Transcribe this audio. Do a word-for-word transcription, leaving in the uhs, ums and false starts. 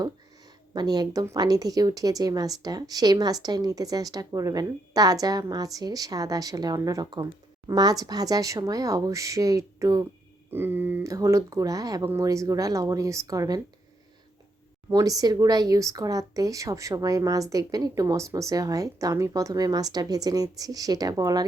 মানে একদম পানি থেকে উঠিয়ে যে মাছটা, সেই মাছটাই নিতে চেষ্টা করবেন। তাজা মাছের স্বাদ আসলে অন্যরকম। মাছ ভাজার সময় অবশ্যই একটু হলুদ গুঁড়া এবং মরিচ গুঁড়া, লবণ ইউজ করবেন। মরিচের গুঁড়া ইউজ করাতে সবসময় মাছ দেখবেন একটু মচমচে হয়। তো আমি প্রথমে মাছটা ভেজে নিচ্ছি, সেটা বলার।